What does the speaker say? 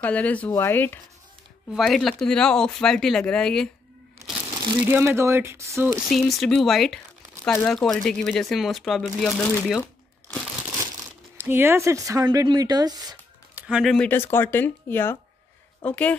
Colour is white. White लग तो नहीं रहा, ऑफ वाइट ही लग रहा है ये वीडियो में, though it seems to be white colour quality की वजह से most probably of the video. Yes, it's 100 meters, 100 meters cotton. Yeah, okay.